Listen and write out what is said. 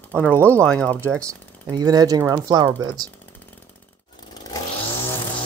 under low-lying objects, and even edging around flower beds.